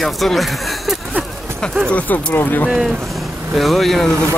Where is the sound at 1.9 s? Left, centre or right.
Left.